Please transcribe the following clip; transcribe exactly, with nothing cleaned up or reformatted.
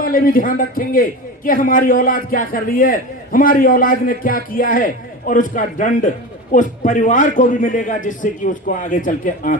वाले भी ध्यान रखेंगे कि हमारी औलाद क्या कर रही है, हमारी औलाद ने क्या किया है, और उसका दंड उस परिवार को भी मिलेगा जिससे कि उसको आगे चल के।